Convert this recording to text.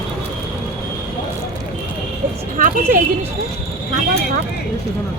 Half আছে এই জিনিসটা, হাফ আর হাফ।